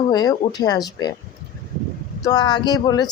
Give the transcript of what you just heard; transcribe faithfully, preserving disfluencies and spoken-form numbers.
হয়ে উঠে আসবে। তো আগেই বলেছি।